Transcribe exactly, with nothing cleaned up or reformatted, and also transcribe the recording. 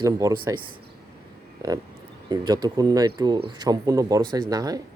বড় সাইজ, যতক্ষণ না একটু সম্পূর্ণ বড় সাইজ না হয়।